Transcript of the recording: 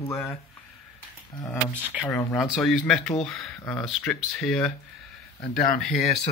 There. Just carry on round. So I use metal strips here and down here so